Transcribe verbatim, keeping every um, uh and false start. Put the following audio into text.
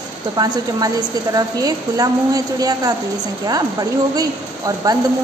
तो पाँच सौ चौवालीस की तरफ ये खुला मुंह है चिड़िया का, तो ये संख्या बड़ी हो गई, और बंद मुंह।